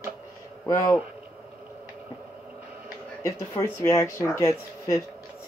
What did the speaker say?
Well, if the first reaction gets 50.